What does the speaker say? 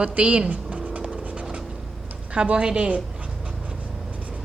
ตีน คาร์โบไฮเดรต